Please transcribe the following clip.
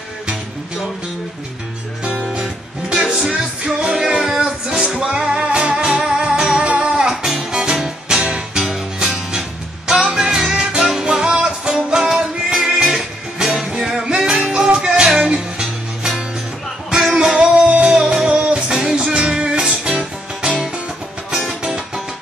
Gdy wszystko jest ze szkła, a my tak łatwo palni biegniemy w ogień, by mocniej żyć.